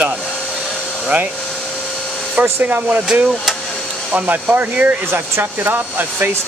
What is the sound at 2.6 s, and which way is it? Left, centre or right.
Speech, right.